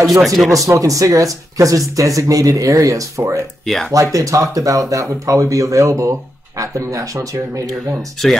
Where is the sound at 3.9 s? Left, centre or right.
Right.